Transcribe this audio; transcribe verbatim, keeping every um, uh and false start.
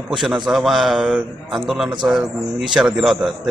उपोषणाचा वा आंदोलनाचा इशारा दिला होता.